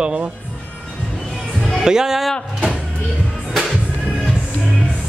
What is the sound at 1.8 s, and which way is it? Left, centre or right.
Speech, centre.